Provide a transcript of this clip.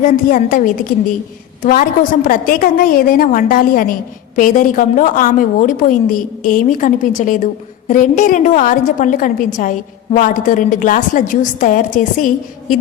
గంతి అంతా వెతికింది. వారి కోసం ప్రత్యేకంగా ఏదైనా వండాలి అని. పేదరికంలో ఆమె ఓడిపోయింది. ఏమీ కనిపించలేదు. రెండే రెండు ఆరెంజ్ పండ్లు కనిపించాయి. వాటితో 2 గ్లాసుల జ్యూస్ తయారు చేసి.